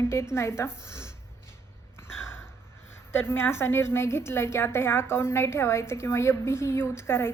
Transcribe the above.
येत नाही. तर मी असा निर्णय घेतला की आता हे अकाउंट नाही ठेवायचं किंवा FB ही यूज करायचं.